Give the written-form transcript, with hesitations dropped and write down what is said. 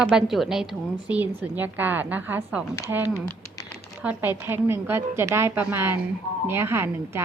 บรรจุในถุงซีลสุญญากาศนะคะ2แท่ง ทอดไปแท่งหนึ่งก็จะได้ประมาณนี้ค่ะ1จาน